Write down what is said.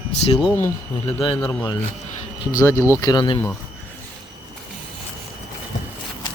В цілому виглядає нормально. Тут ззаді локера нема.